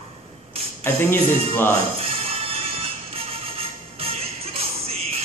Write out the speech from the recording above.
I think it's his blood.